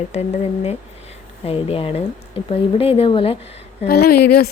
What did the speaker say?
ഏട്ടന്റെ തന്നെ ഐഡിയ ആണ്. ഇപ്പോൾ ഇവിടെ ഇതേപോലെ പല വീഡിയോസ്.